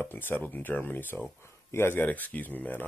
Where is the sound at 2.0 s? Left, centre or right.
Left.